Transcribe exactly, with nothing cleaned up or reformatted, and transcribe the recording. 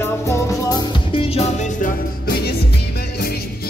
Poplach, jen žádný strach, klidně spíme, i když.